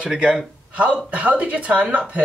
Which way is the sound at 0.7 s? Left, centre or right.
Right.